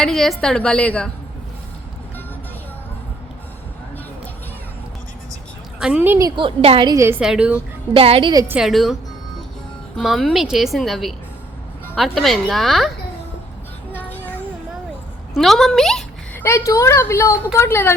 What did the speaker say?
Daddy చేస్తాడు భలేగా. అన్నీ నీకు డాడీ చేశాడు, డాడీ తెచ్చాడు, మమ్మీ చేసింది అవి. అర్థమైందా? No mummy. ఏ చూడు, ఆ పిల్ల ఒప్పుకోవట్లేదు.